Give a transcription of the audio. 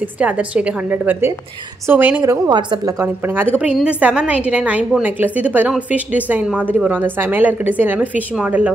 60, other state 100 வருது. So வேணுங்கிறவங்க வாட்ஸ்அப்பில் கான்டெக்ட் பண்ணுங்கள். அதுக்கப்புறம் இந்த 799 ஐம்பொன் நெக்லஸ். இது பார்த்தீங்கன்னா உங்களுக்கு ஃபிஷ் டிசைன் மாதிரி வரும். அந்த மேலே இருக்க டிசைன் எல்லாமே ஃபிஷ் மாடலில்.